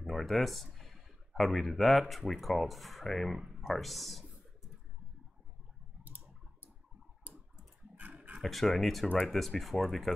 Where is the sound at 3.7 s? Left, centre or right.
Centre.